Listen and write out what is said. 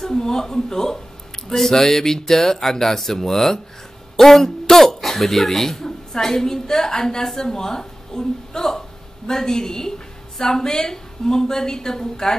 Semua untuk Saya minta anda semua untuk berdiri. Saya minta anda semua untuk berdiri sambil memberi tepukan.